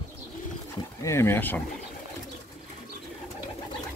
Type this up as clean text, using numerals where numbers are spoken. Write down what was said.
Nie mieszam.